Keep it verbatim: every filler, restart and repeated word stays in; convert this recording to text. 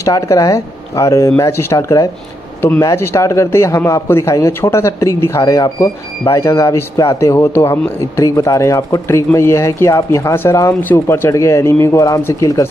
Start करा है और मैच स्टार्ट करा है। तो मैच स्टार्ट करते ही हम आपको दिखाएंगे, छोटा सा ट्रिक दिखा रहे हैं आपको। बाय चांस आप इस पे आते हो तो हम ट्रिक बता रहे हैं आपको। ट्रिक में यह है कि आप यहाँ से आराम से ऊपर चढ़ के एनिमी को आराम से किल कर।